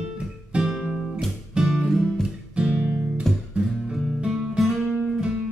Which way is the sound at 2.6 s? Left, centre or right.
Centre.